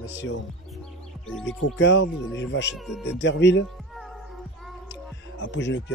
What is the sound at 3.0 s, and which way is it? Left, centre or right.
Speech, left.